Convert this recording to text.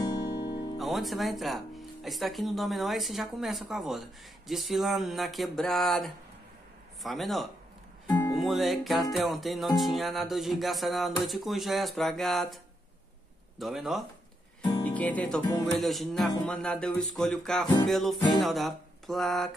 Aonde você vai entrar? Aí você tá aqui no Dó menor, aí você já começa com a voz. Desfilando na quebrada. Fá menor. O moleque até ontem não tinha nada, hoje gasta na noite com joias pra gata. Dó menor. E quem tentou com ele hoje não arruma nada, eu escolho o carro pelo final da placa.